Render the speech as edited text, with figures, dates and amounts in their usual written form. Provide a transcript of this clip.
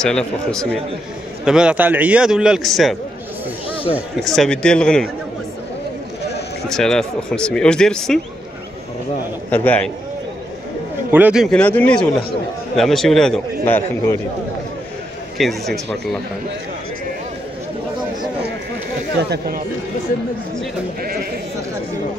3500. دابا عطا العياد ولا الكساب؟ الكساب يدير الغنم. 3500. واش داير السن؟ 40. ولادو يمكن هادو النيت ولا؟ لا ماشي ولادو، الله يرحم الوالدين. كاين زيتين تبارك الله.